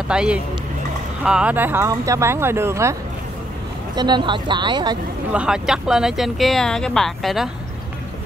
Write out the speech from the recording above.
Tại vì họ ở đây họ không cho bán ngoài đường á, cho nên họ chải và họ chất lên ở trên cái bạt này đó.